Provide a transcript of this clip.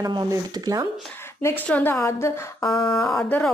நம்ம வந்து எடுத்துக்கலாம். நெக்ஸ்ட் வந்து அதர்.